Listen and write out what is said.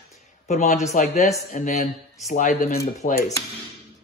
Put them on just like this and then slide them into place.